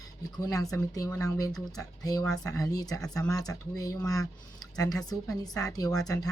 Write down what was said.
bhikkhūnaṃ samitiṃ vanaṃ. Veṇḍū ca devā sahalī ca asamā ca duve yamā, candassūpanisā devā